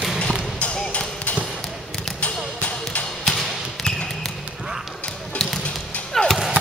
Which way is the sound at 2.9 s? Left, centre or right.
Left.